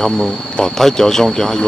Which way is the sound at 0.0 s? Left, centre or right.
Centre.